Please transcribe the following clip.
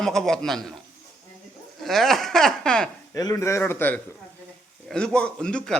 మొక్క పోతున్నాను నేను. ఎల్లుండి 22 తారీఖు. ఎందుకు? ఎందుకు?